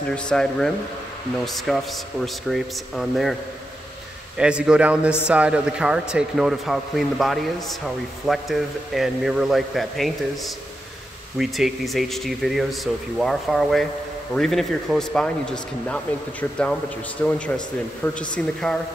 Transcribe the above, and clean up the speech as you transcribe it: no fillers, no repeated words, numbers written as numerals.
Side rim, no scuffs or scrapes on there. As you go down this side of the car, take note of how clean the body is, how reflective and mirror-like that paint is. We take these HD videos, so if you are far away, or even if you're close by and you just cannot make the trip down, but you're still interested in purchasing the car,